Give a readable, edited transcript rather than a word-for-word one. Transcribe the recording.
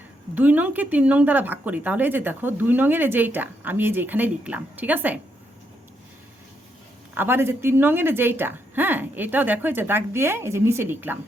2 নংকে 3 নং দ্বারা ভাগ করি, তাহলে এই যে দেখো 2 নংয়ের যেইটা আমি এই যে এখানে লিখলাম, ঠিক আছে? আবার এই যে 3 নংয়ের যেইটা, হ্যাঁ, এটাও দেখো এই যে দাগ দিয়ে এই যে নিচে লিখলাম।